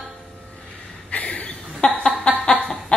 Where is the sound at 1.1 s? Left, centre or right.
Left.